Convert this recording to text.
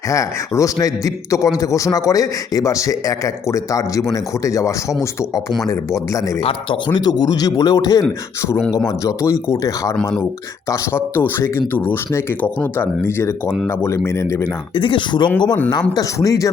হ্যাঁ, রোশনাই দীপ্ত কণ্ঠে ঘোষণা করে এবার সে এক এক করে তার জীবনে ঘটে যাওয়া সমস্ত অপমানের বদলা নেবে। আর তখনই তো গুরুজি বলে ওঠেন, সুরঙ্গমা যতই কোর্টে হার মানুক তা সত্ত্বেও সে কিন্তু রোশনাইকে কখনো তার নিজের কন্যা বলে মেনে নেবে না। এদিকে সুরঙ্গমার নামটা শুনেই যেন